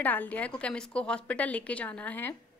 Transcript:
डाल दिया है क्योंकि हम इसको हॉस्पिटल लेके जाना है।